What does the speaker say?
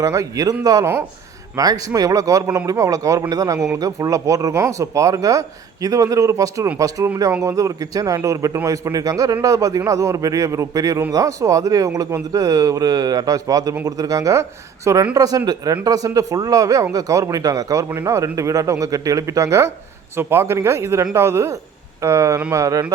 இருந்தாலும் மேக்ஸிமம் எவ்வளோ கவர் பண்ண முடியுமோ அவ்வளோ கவர் பண்ணி தான் நாங்கள் உங்களுக்கு ஃபுல்லாக போட்டிருக்கோம். ஸோ பாருங்கள், இது வந்துட்டு ஒரு first room. First ரூம்லேயே அவங்க வந்து ஒரு கிச்சன் அண்ட் ஒரு பெட்ரூமாக யூஸ் பண்ணியிருக்காங்க. ரெண்டாவது பார்த்தீங்கன்னா அதுவும் ஒரு பெரிய பெரிய ரூம் தான். ஸோ அதுலேயே உங்களுக்கு வந்துட்டு ஒரு அட்டாச் பாத்ரூமும் கொடுத்துருக்காங்க. ஸோ 2.5 சென்ட், 2.5 சென்ட் ஃபுல்லாகவே அவங்க கவர் பண்ணிட்டாங்க. கவர் பண்ணினா ரெண்டு வீடாட்டம் அவங்க கட்டி எழுப்பிட்டாங்க. ஸோ பார்க்குறீங்க, இது ரெண்டாவது நம்ம ரெண்டாவது.